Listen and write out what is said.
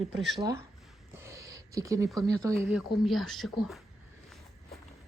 Прийшла, тільки не пам'ятаю, в якому ящику.